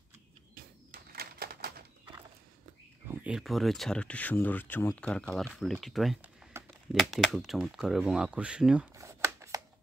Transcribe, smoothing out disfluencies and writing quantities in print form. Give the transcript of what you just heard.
এবং এরপর রয়েছে আর একটি সুন্দর চমৎকার কালারফুল একটি টয়, দেখতে খুব চমৎকার এবং আকর্ষণীয়।